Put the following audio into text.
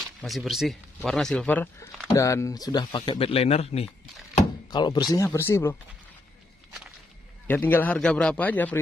Masih bersih, warna silver dan sudah pakai bedliner nih. Kalau bersihnya bersih, bro. Ya tinggal harga berapa aja.